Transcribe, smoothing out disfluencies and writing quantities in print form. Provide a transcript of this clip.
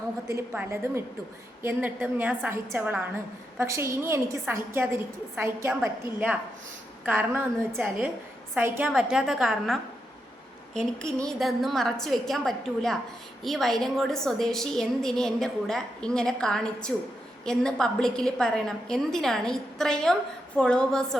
സമൂഹത്തിൽ പലതും ഇട്ടു. എന്നിട്ടും ഞാൻ സഹിച്ചവളാണ്. പക്ഷേ ഇനി എനിക്ക് സഹിക്കാൻ പറ്റില്ല. കാരണം എന്ന് വെച്ചാൽ സഹിക്കാൻ പറ്റാത്ത കാരണം എനിക്കിനി ഇതൊന്നും മറച്ചു വെക്കാൻ പറ്റൂല. ഈ വൈരങ്കോട് സ്വദേശി എന്തിന് എന്റെ കൂടെ ഇങ്ങനെ കാണിച്ചു എന്ന് പബ്ലിക്കിൽ പറയണം. എന്തിനാണ് ഇത്രയും ഫോളോവേഴ്സ്?